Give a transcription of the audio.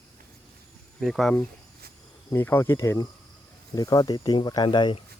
มีข้อคิดเห็น หรือข้อติติงประการใด